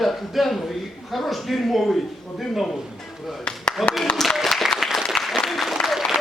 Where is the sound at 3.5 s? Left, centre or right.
Left.